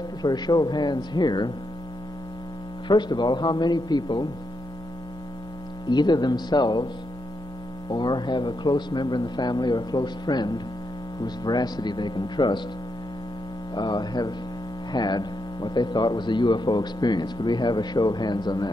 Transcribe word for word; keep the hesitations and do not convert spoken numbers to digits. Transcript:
For a show of hands here, first of all, how many people, either themselves or have a close member in the family or a close friend whose veracity they can trust, uh, have had what they thought was a U F O experience? Could we have a show of hands on that?